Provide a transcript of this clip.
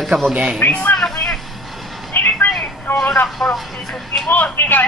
A couple games. Maybe bring a load up portal too, because people think I